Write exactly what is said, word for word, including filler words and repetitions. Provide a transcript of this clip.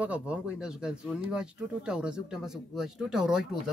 Vakabva vangoenda zvikanzoni vachitototaura sekutamba, vachitotaura vachitoudza.